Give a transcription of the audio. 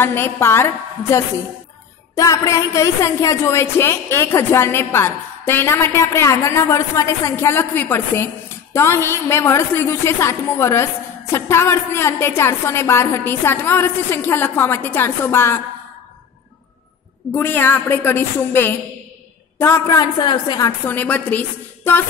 ને પાર જશે. તો આપણે અહીં કઈ સંખ્યા જોવે છે? 1000ને પાર. તો એના માટે આપણે આગળના વર્ષ માટે સંખ્યા લખવી પડશે. તો અહીં મેં વર્ષ લીધું છે સાતમું વર્ષ. છઠ્ઠા વર્ષની અંતે 412 હતી. સાતમા વર્ષની સંખ્યા લખવા માટે 412 ગુણ્યા આપણે કરીશું 2, તો આપણો આન્સર આવશે 832. તો